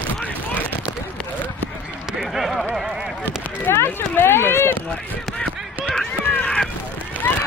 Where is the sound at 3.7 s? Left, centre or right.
Left.